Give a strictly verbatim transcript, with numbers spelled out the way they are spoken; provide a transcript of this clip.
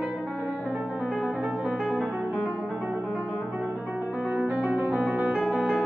(no speech)